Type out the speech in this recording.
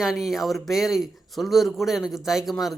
அவர் பெயரை சொல்வதற்கு கூட எனக்கு தயக்கமாக.